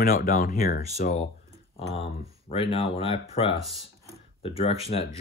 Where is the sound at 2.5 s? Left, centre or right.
Centre.